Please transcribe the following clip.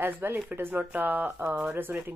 As well if it is not resonating.